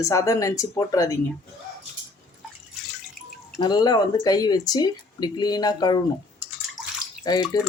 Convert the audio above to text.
சதை நினச்சி போட்டுறாதீங்க. நல்லா வந்து கை வச்சு இப்படி க்ளீனாக கழுவணும். கழுவிட்டு.